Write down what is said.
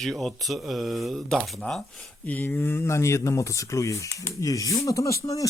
Od dawna i na niejednym motocyklu jeździł. Natomiast no.